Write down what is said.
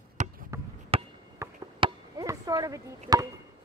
This is sort of a deep three.